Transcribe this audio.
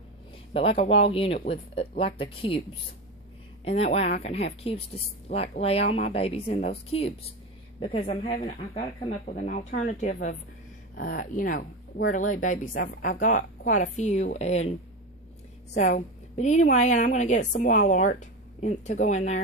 But like a wall unit with like the cubes. And that way I can have cubes to like lay all my babies in those cubes. Because I've got to come up with an alternative of, you know, where to lay babies. I've got quite a few, and so, but anyway, and I'm going to get some wall art to go in there.